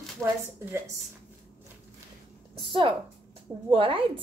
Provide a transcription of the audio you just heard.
Was this. So what I